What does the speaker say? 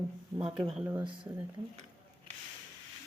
মাকে ভালোবাসছে দেখেন।